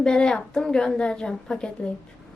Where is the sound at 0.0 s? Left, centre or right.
Centre.